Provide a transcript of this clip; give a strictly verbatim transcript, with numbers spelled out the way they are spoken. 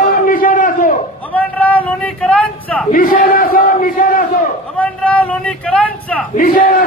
निषेध असो. बबनराव लोणीकरांचा निषेध असो, निषेध असो. बबनराव लोणीकरांचा निषेध.